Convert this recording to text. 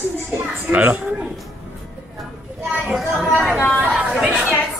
来了。